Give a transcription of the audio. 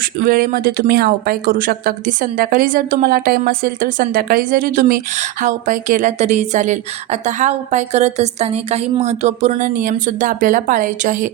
वेळेमध्ये तुम्ही हा उपाय करू शकता. अगदी संध्याकाळी जर तुम्हाला टाईम असेल तर संध्याकाळी जरी तुम्ही हा उपाय केला तरीही चालेल. आता हा उपाय करत असताना काही महत्त्वपूर्ण नियमसुद्धा आपल्याला पाळायचे आहे.